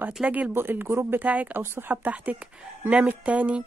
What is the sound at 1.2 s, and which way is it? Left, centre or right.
Speech, right.